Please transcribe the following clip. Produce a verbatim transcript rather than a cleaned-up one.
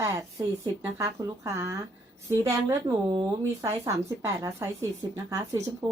ด สี่สิบ นะคะ คุณลูกค้า สีแดงเลือดหมูมีไซส์ สามสิบแปด และไซส์ สี่สิบ นะคะ สีชมพู